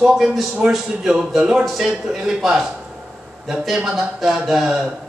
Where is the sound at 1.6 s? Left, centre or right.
Centre.